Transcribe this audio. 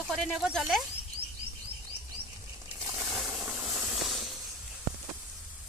করে নেব জলে।